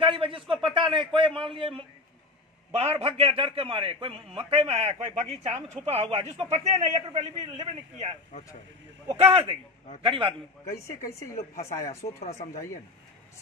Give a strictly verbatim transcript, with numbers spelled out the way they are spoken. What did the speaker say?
गरीब है जिसको पता नहीं, कोई मान लिए बाहर भाग गया डर के मारे, कोई मकई में है, कोई बगीचा में छुपा हुआ, जिसको पते नहीं, एक रुपया लेबे लेबे नहीं किया। अच्छा, वो कहाँ देगी गरीब आदमी? कैसे कैसे ये लोग फंसाया, सो थोड़ा समझाइए ना।